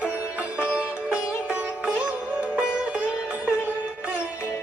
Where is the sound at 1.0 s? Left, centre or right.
Centre.